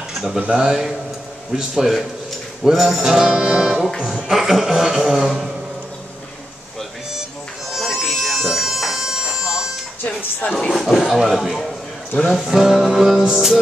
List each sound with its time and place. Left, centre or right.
0.6 s a man's voice: centre
7.7 s bagpipes: centre
9.4 s music: centre
10.5 s speech: centre
10.8 s speech: centre
12.5 s a man's voice: centre